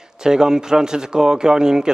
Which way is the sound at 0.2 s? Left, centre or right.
Centre.